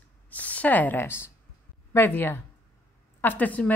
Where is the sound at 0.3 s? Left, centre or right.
Left.